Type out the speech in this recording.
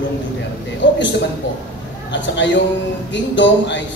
Duterte. Obvious naman po. At saka yung kingdom ay